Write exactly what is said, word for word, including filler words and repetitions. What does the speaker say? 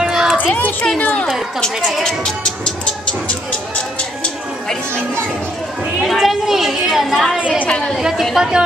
Complete ಆಗ್ತದೆ. ನಾಳೆ ಇವತ್ತು ಇಪ್ಪತ್ತೇಳು.